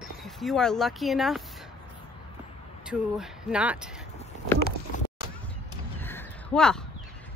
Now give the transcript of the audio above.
If you are lucky enough to not, well,